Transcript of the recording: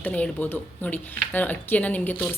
ಅಂತಲೇ ಹೇಳ್ಬೋದು. ನೋಡಿ, ನಾನು ಅಕ್ಕಿಯನ್ನು ನಿಮಗೆ ತೋರಿಸ್ತಾ.